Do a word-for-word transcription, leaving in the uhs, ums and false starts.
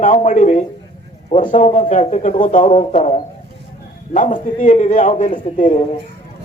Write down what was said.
ನಾವು ಮಾಡೀವಿ. ವರ್ಷ ಒಂದೊಂದು ಫ್ಯಾಕ್ಟ್ರಿ ಕಟ್ಕೋತ ಅವ್ರು ಹೋಗ್ತಾರ. ನಮ್ಮ ಸ್ಥಿತಿ ಎಲ್ಲಿದೆ, ಅವ್ರದ್ದು ಎಲ್ಲಿ ಸ್ಥಿತಿ ಇದೆ?